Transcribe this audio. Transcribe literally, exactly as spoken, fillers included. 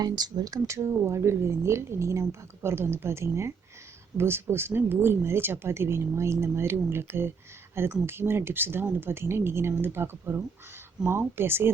Friends, welcome to வாழ்வில் விருந்தில். இன்றைக்கி நம்ம பார்க்க போகிறது வந்து பார்த்திங்கன்னா புசு புசுன்னு பூரி மாதிரி சப்பாத்தி வேணுமா இந்த மாதிரி உங்களுக்கு, அதுக்கு முக்கியமான டிப்ஸ் தான் வந்து பார்த்திங்கன்னா இன்றைக்கி நம்ம வந்து பார்க்க போகிறோம். மாவு பிசைய.